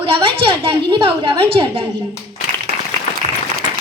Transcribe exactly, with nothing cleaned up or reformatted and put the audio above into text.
भाऊरावांची अर्धांगिनी, भाऊरावांची अर्धांगिनी.